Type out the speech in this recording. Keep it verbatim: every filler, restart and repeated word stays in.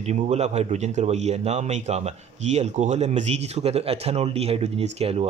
Removal of hydrogen करवाई है, नाम में ही काम है। ये अल्कोहल है, मजीद इसको कहते हो एथेनॉल डीहाइड्रोजनेज कह लो।